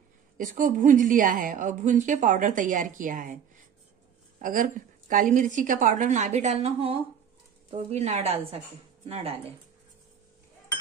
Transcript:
इसको भूंज लिया है और भूंज के पाउडर तैयार किया है। अगर काली मिर्ची का पाउडर ना भी डालना हो तो भी ना डाल सकते, ना डालें।